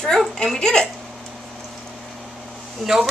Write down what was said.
Through, and we did it. No.